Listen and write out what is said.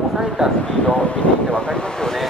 抑えたスピード、見ていて分かりますよね。